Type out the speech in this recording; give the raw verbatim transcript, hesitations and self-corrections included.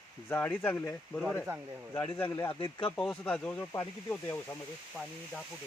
जाडी चांगली आहे, बरोबर आहे? चांगले आहे, होय. जाडी चांगली आहे. आता इतका पाऊस होता, जवळजवळ पाणी किती होतं या ऊसामध्ये? पाणी दहा फूट.